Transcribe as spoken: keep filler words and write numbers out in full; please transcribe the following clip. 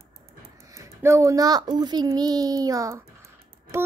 No, not oofing me. Uh,